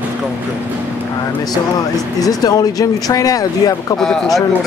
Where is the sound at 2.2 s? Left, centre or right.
Left.